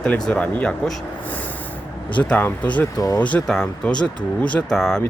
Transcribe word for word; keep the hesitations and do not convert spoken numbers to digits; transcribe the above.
Telewizorami jakoś, że tamto, że to, że tamto, że tu, że tam.